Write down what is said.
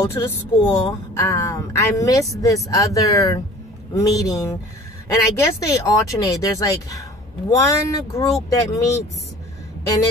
To the school. I missed this other meeting, and I guess they alternate. There's like one group that meets, and